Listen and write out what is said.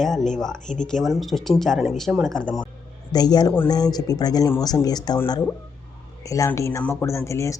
లేవా? ఇది కేవలం సృష్టించారనే విషయం మనకు అర్థమవుతుంది. దయ్యాలు ఉన్నాయని చెప్పి ప్రజల్ని మోసం చేస్తూ ఉన్నారు. ఇలాంటివి నమ్మకూడదని తెలియజేస్తూ.